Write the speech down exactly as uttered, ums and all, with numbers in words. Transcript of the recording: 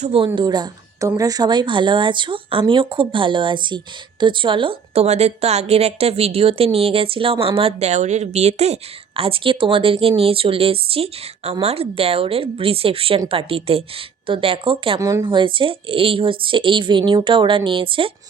বন্ধুরা, তোমরা সবাই ভালো আছো? আমিও খুব ভালো আছি। তো চলো, তোমাদের তো আগের একটা ভিডিওতে নিয়ে গেছিলাম আমার দেওরের বিয়েতে, আজকে তোমাদেরকে নিয়ে চলে এসেছি আমার দেওরের রিসেপশন পার্টিতে। তো দেখো কেমন হয়েছে। এই হচ্ছে এই ভেনিউটা ওরা নিয়েছে।